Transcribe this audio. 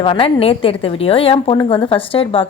நேற்று எடுத்த வீடியோ. என் பொண்ணுக்கு வந்து first eight box.